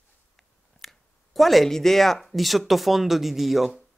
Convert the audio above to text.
Qual è l'idea di sottofondo di Dio?